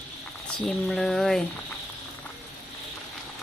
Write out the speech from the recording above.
ชิมเลย